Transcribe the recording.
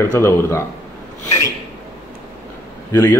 எடுத்தது அவர் தான். இதில்.